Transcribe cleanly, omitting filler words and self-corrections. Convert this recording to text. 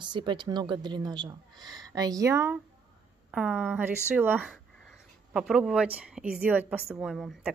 Сыпать много дренажа. Я решила попробовать и сделать по-своему. Так.